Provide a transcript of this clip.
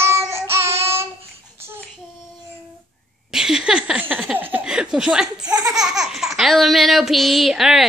M N Q. What? L M N O P. All right.